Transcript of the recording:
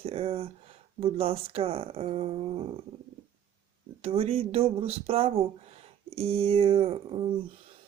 Будь ласка, творіть добру справу і.